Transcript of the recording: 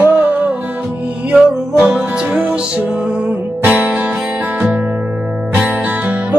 Oh, you're a moment too soon.